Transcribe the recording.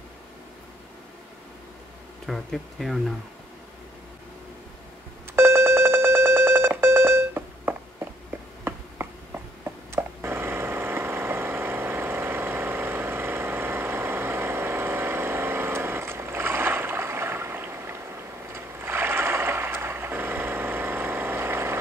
Trò tiếp theo nào.